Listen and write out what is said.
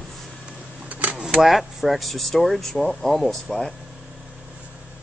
Flat for extra storage, well, almost flat.